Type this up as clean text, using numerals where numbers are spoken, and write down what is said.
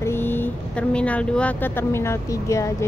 Dari Terminal 2 ke Terminal 3.